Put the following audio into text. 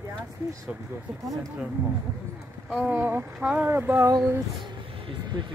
So we go city center or home? Oh, how about It's pretty.